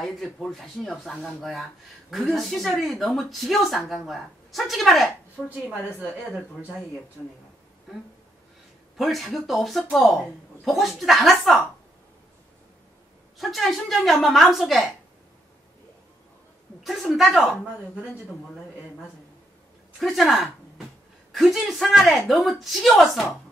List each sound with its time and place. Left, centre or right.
0.0 s speech: centre
5.4 s a woman's voice: left
7.9 s speech: centre
13.4 s speech: centre
16.8 s speech: centre
20.0 s speech: centre